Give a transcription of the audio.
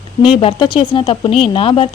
నీ భర్త చేసిన తప్పుని నా భర్త.